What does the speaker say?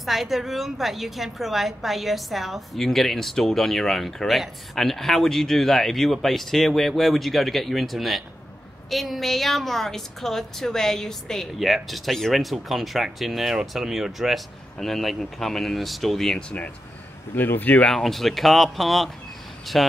Inside the room, but you can provide by yourself. You can get it installed on your own, correct? Yes. And how would you do that? If you were based here, where would you go to get your internet? In Meiya Mall, it's close to where you stay. Yeah, just take your rental contract in there or tell them your address, and then they can come in and install the internet. Little view out onto the car park.